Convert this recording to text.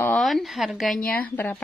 Harganya berapa?